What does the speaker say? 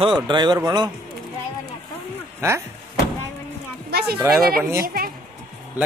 हो ड्राइवर बनो। ड्राइवर नहीं आता। हैं? ड्राइवर नहीं आता। बस ड्राइवर बनिए।